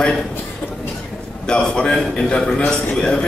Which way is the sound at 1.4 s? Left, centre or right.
Centre.